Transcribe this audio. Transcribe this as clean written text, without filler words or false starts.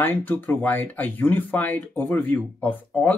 To provide a unified overview of all